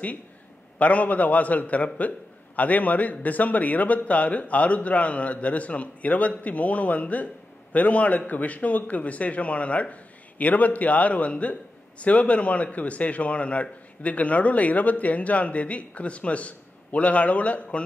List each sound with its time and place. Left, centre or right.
0.7 s a man's voice: left